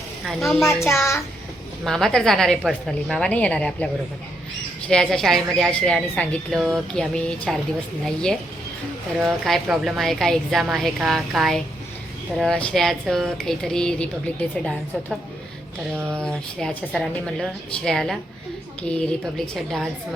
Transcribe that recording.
आणि मामाच्या. मामा तर जाणार आहे पर्सनली, मामा नाही येणार आहे आपल्याबरोबर. श्रेयाच्या शाळेमध्ये आज श्रेयाने सांगितलं की आम्ही 4 दिवस नाही आहे, तर काय प्रॉब्लेम आहे, काय एक्झाम आहे का काय? तर श्रेयाचं काहीतरी रिपब्लिक डेचं डान्स होतं, तर श्रेयाच्या सरांनी म्हणलं श्रेयाला की रिपब्लिकच्या डान्स.